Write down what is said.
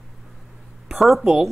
Purple